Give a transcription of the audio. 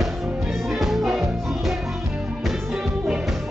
This is what you get. This is what.